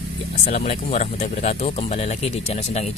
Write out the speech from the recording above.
Ya, assalamualaikum warahmatullahi wabarakatuh. Kembali lagi di channel Sendang.